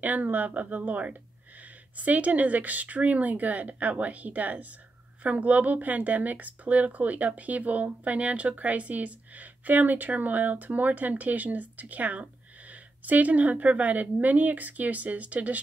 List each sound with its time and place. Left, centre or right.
0.0 s speech: right